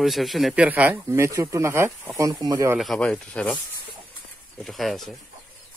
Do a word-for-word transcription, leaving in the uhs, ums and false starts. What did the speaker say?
বিচাৰিছোঁ নেপিয়াৰ খায়, মেচুৰটো নাখায়, অকণ কুমলীয়া হ'লে খাব। এইটো চাই লওক, এইটো খাই আছে।